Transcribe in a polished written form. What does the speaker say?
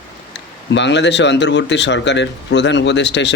বাংলাদেশে অন্তর্বর্তী সরকারের প্রধান উপদেষ্টা হিসেবে।